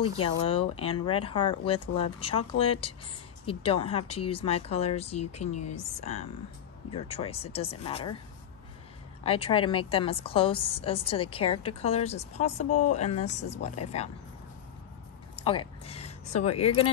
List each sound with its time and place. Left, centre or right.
0.4 s a woman's voice: centre
9.2 s a woman's voice: centre
12.6 s speech: left
12.9 s a woman's voice: centre
15.3 s a sound: centre
16.5 s a woman's voice: centre